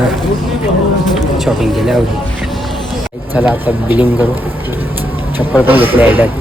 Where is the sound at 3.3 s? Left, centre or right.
Centre.